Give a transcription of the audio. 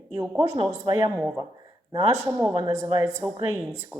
І у кожного своя мова. Наша мова називається українською.